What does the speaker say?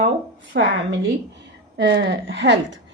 Love, family, health.